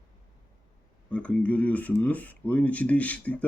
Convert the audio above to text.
Bakın, görüyorsunuz. Oyun içi değişiklikler.